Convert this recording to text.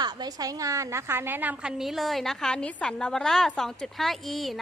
ไว้ใช้งานนะคะ แนะนำคันนี้เลยนะคะนิสสันนาวาร่า 2.5e.